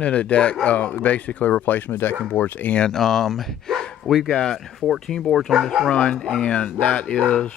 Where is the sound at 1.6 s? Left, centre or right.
Left.